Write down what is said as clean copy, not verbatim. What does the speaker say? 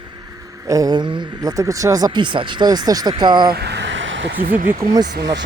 Dlatego trzeba zapisać. To jest też taki wybieg umysłu.